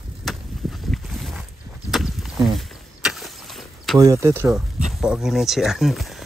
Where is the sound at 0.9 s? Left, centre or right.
Centre.